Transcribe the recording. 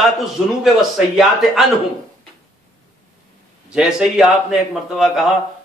जुनूब व सय्यात अनहुम। जैसे ही आपने एक मर्तबा कहा।